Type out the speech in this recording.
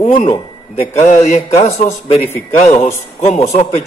1 de cada 10 casos verificados como sospechosos.